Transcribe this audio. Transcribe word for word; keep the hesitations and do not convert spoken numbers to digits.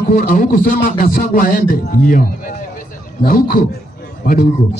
Kura, hukusema Gachagua aende. Yeah. Na huko Bado huko.